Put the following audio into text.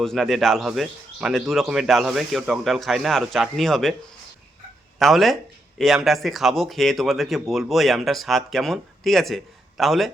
সজনা দিয়ে ডাল হবে, মানে দু রকমের ডাল হবে, কেউ টক ডাল খায় না, আরও চাটনি হবে। তাহলে এই আমটা আজকে খাবো, খেয়ে তোমাদেরকে বলবো এই আমটার স্বাদ কেমন, ঠিক আছে? তাহলে।